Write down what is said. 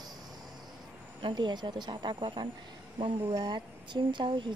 Nanti ya suatu saat aku akan membuat cincau.